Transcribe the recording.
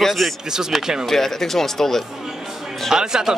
This supposed to be a camera. Yeah, I think someone stole it. Honestly, I thought.